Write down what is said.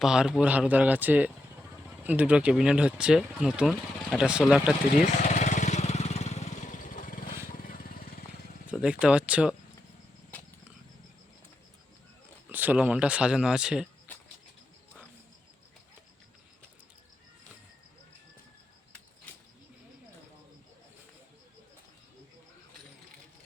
পাহাড়পুর হারুদার কাছে দুটো ক্যাবিনেট হচ্ছে নতুন, একটা 16 একটা 30। তো দেখতে পাচ্ছ 16 মালটা সাজানো আছে।